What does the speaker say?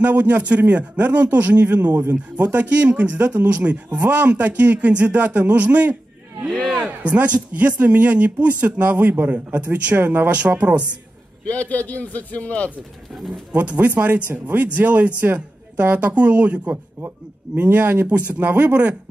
Одного дня в тюрьме, наверное, он тоже не виновен. Вот такие им кандидаты нужны. Вам такие кандидаты нужны? Нет. Значит, если меня не пустят на выборы, отвечаю на ваш вопрос. 5, 11, 17. Вот вы смотрите, вы делаете такую логику. Меня не пустят на выборы.